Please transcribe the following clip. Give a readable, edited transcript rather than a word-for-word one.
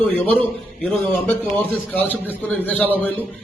ఎవరు ఈరోజు Ambedkar overseas scholarship తీసుకుని విదేశాలకు పోయిళ్ళు.